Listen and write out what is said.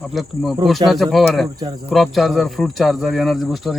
आपल्या पोषणाच्या फवारण्या, Fruit charger. Crop charger, fruit charger, energy booster.